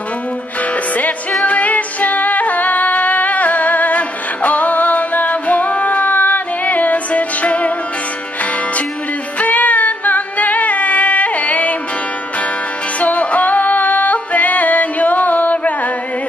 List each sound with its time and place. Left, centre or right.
1.4 s music: left
9.4 s music: left
13.0 s music: left